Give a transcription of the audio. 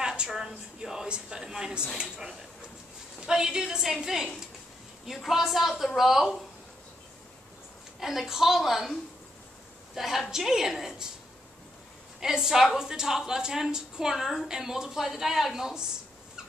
That term, you always put a minus sign in front of it. But you do the same thing. You cross out the row and the column that have j in it and start with the top left-hand corner and multiply the diagonals.